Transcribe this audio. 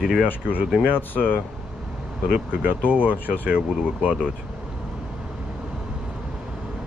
Деревяшки уже дымятся, рыбка готова. Сейчас я ее буду выкладывать.